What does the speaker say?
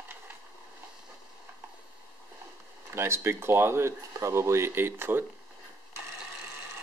Nice big closet, probably 8 foot.